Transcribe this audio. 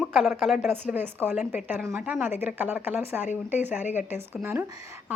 Colour colour డ్రెస్సులు వేసుకోవాలని పెట్టారనమాట. నా దగ్గర కలర్ కలర్ శారీ ఉంటే ఈ శారీ కట్టేసుకున్నాను.